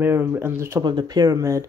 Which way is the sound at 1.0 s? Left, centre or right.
Right.